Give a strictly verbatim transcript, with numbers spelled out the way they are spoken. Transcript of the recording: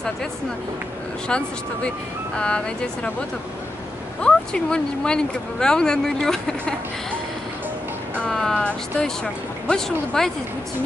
Соответственно, шансы, что вы а, найдете работу, очень маленькая, равная нулю. А, что еще? Больше улыбайтесь, будьте.